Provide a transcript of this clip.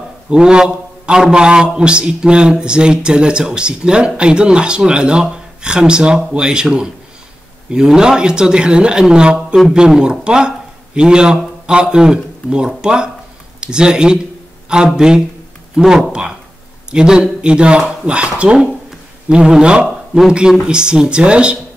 هو 4 أس 2 زائد 3 أس 2، أيضا نحصل على 25. من هنا يتضح لنا أن EB مربع هي AE مربع زائد AB مربع. إذا لاحظتم من هنا ممكن استنتاج.